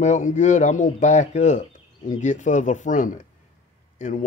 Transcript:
Melting good, I'm gonna back up and get further from it and